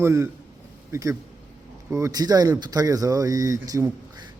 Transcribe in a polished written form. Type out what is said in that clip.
이렇게 그 디자인을 부탁해서 이 지금.